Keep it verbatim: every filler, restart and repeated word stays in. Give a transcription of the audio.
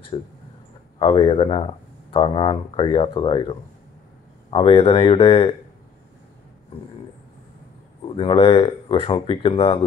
ആ വേദന താങ്ങാൻ കഴിയാത്തതായിരുന്നു. ആ വേദനയുടെ നിങ്ങളെ വിഷമിപ്പിക്കുന്ന.